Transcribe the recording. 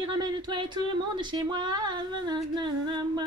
Ramène-toi et tout le monde chez moi.